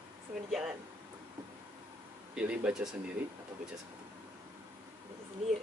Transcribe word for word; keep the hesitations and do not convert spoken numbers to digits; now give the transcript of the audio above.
Sama di jalan. Pilih baca sendiri atau baca sama teman? Baca sendiri.